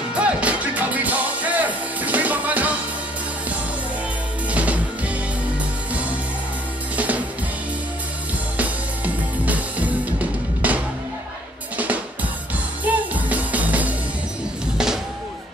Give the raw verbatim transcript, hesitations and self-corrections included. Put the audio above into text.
Hey, because we don't care if we mama now.